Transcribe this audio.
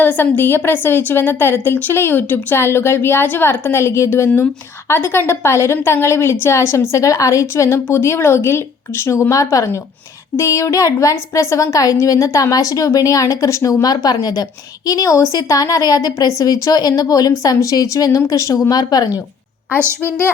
ദിവസം ദിയ പ്രസവിച്ചുവെന്ന തരത്തിൽ ചില യൂട്യൂബ് ചാനലുകൾ വ്യാജ വാർത്ത നൽകിയിരുന്നുവെന്നും അത് കണ്ട് പലരും തങ്ങളെ വിളിച്ച് ആശംസകൾ അറിയിച്ചുവെന്നും പുതിയ വ്ലോഗിൽ കൃഷ്ണകുമാർ പറഞ്ഞു. ദിയയുടെ അഡ്വാൻസ് പ്രസവം കഴിഞ്ഞുവെന്ന് തമാശ രൂപേണയാണ് കൃഷ്ണകുമാർ പറഞ്ഞത്. ഇനി ഓസി താൻ അറിയാതെ പ്രസവിച്ചോ എന്ന് പോലും സംശയിച്ചുവെന്നും കൃഷ്ണകുമാർ പറഞ്ഞു. അശ്വിന്റെ.